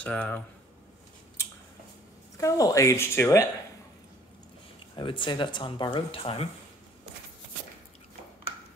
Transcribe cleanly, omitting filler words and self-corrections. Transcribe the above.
So it's got a little age to it. I would say that's on borrowed time.